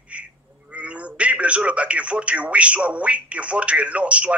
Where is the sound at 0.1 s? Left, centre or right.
Right.